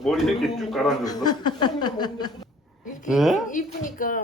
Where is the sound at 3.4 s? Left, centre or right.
Left.